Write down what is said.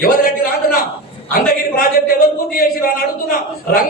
ఎవరు కట్టిరా అంటున్నా? అందగిరి ప్రాజెక్ట్ ఎవరు పూర్తి చేసిరా అని అడుగుతున్నా.